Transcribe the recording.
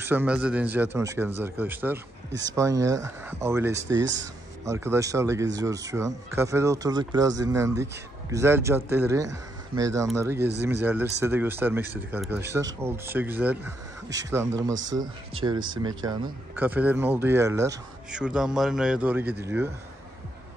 Sönmez'de Deniz Hayatı'na hoş geldiniz arkadaşlar. İspanya Aviles'teyiz. Arkadaşlarla geziyoruz şu an. Kafede oturduk, biraz dinlendik. Güzel caddeleri, meydanları, gezdiğimiz yerleri size de göstermek istedik arkadaşlar. Oldukça güzel ışıklandırması, çevresi, mekanı. Kafelerin olduğu yerler. Şuradan marinaya doğru gidiliyor.